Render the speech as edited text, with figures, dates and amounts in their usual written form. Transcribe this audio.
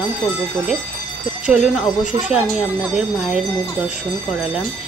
করব বলে। চলুন, অবশেষে আমি আপনাদের মায়ের মুখ দর্শন করালাম।